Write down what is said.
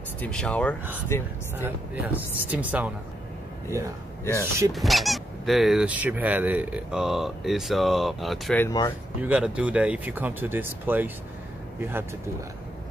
Steam shower. Steam. Yeah, steam sauna. Yeah. Sheep head. The sheep head is a trademark. You gotta do that if you come to this place. You have to do that.